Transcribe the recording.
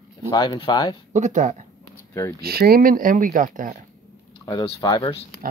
5 and 5? Look at that. It's very beautiful. Shaman, and we got that. Are those fivers?